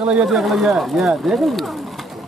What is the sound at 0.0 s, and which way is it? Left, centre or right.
Speech, centre.